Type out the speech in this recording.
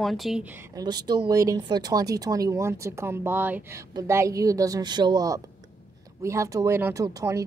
And we're still waiting for 2021 to come by, but that year doesn't show up. We have to wait until 20.